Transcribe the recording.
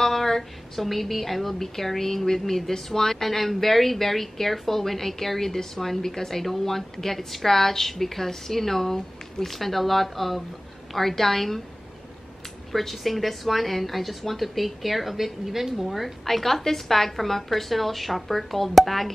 car, so maybe I will be carrying with me this one. And I'm very, very careful when I carry this one because I don't want to get it scratched, because you know, we spend a lot of our dime purchasing this one, and I just want to take care of it even more. I got this bag from a personal shopper called Bag.